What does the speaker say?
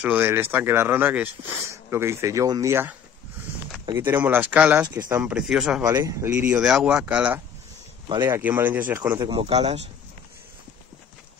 Lo del estanque La Rana, que es lo que hice yo un día. Aquí tenemos las calas, que están preciosas, ¿vale? Lirio de agua, cala, ¿vale? Aquí en Valencia se les conoce como calas.